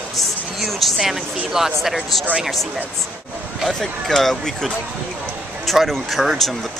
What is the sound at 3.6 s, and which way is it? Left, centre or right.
Speech, centre.